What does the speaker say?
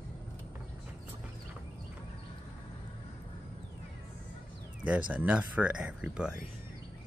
There's enough for everybody.